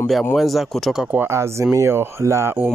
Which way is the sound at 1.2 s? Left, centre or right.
Right.